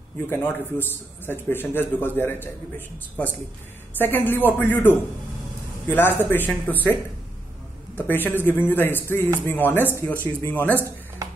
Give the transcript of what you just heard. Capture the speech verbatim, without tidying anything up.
You cannot refuse such patients just because they are H I V patients, firstly. Secondly, what will you do? You'll ask the patient to sit. The patient is giving you the history, he is being honest, he or she is being honest.